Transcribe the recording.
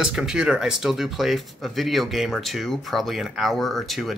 This computer, I still do play a video game or two, probably an hour or two a